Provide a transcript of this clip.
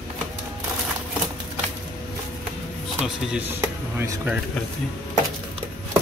Sausages हम इसको add करते हैं।